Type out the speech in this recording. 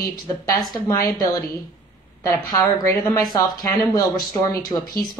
To the best of my ability that a power greater than myself can and will restore me to a peaceful